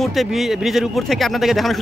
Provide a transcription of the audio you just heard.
মুহূর্তে ব্রিজের উপর থেকে আপনাদেরকে দেখানোর।